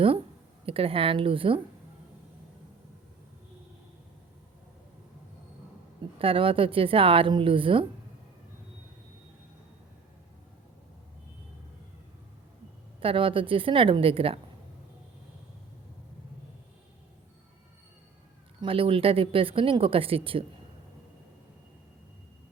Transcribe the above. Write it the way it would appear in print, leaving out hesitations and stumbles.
ఇక్కడ hand loose, తర్వాత వచ్చేసి ఆర్మ్ లూజు, తర్వాత వచ్చేసి నడుము దగ్గర. మళ్ళీ ఉల్టా తిప్పేసుకుని ఇంకొక స్టిచ్.